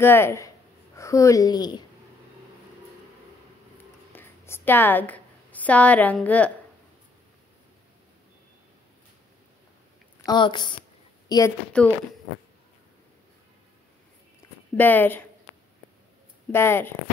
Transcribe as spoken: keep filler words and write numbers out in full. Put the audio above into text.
Tiger ಹುಲಿ. Stack ಸಾರಂಗ. Axe ಎತ್ತು. ಬೇರ್ ಬೇರ್.